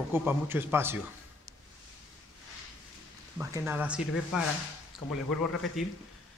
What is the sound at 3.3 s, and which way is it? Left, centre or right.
A man's voice, centre.